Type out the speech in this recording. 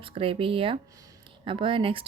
Subscribe ചെയ്യുക. അപ്പോൾ next.